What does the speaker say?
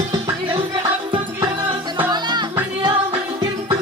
قلبي حبك يا الأسمر من يوم.